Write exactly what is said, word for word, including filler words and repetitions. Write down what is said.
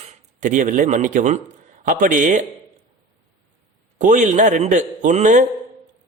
தெரியவில்லை, மன்னிக்கவும். அப்படி கோயில்னா ரெண்டு, ஒன்று.